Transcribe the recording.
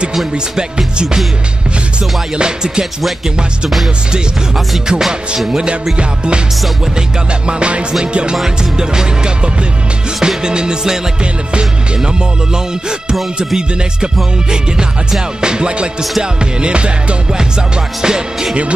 When respect gets you killed. So I elect to catch wreck and watch the real still. I see corruption whenever I blink, so I think I let my lines link your mind to the brink of oblivion. Living in this land like an amphibian, I'm all alone, prone to be the next Capone. You're not Italian, black like the stallion. In fact, on wax I rock steady. In